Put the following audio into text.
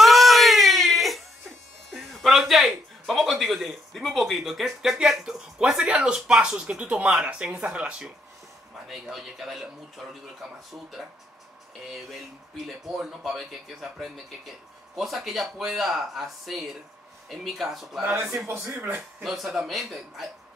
¡Ay! Pero Jay, vamos contigo, Jay. Dime un poquito, ¿cuáles serían los pasos que tú tomaras en esta relación? Manega, oye, hay que darle mucho a los libros de Kama Sutra, ver pile porno para ver qué se aprende, cosas que ella pueda hacer. En mi caso, claro. Nada es imposible. No, exactamente.